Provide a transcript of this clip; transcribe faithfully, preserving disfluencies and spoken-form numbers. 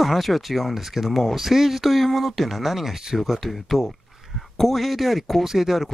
話は違うんですけども、政治というものっていうのは何が必要かというと、公平であり公正である。